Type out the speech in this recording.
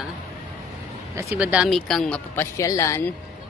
Kasi madami kang mapapasyalan.